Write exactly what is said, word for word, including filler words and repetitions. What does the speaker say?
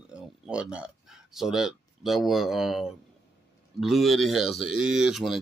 and whatnot. So that, that was uh, Bluetti has the edge when it